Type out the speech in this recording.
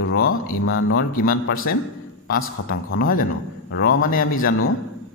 ৰ ইমানৰ কিমান পাৰ্চেণ্ট? 5%, নহয় জানো? ৰ মানে আমি জানো।